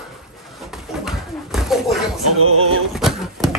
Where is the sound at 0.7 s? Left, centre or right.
Centre.